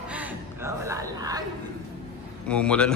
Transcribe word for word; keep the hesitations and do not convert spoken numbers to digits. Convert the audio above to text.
Ah, wala lang. Mumula.